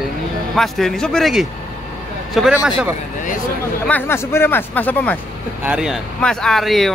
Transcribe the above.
Mas Denny, sopir iki? Sopirnya Mas apa? Mas, sopirnya Mas. Mas apa Mas? Ari, Mas. Mas Ari.